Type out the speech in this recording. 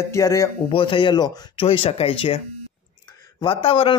અત્યારે ઊભો થયેલો જોઈ શકાય છે. વાતાવરણ.